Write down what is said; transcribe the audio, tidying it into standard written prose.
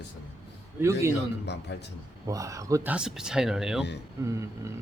여기는 18,000원. 와, 그 5배 차이 나네요. 예.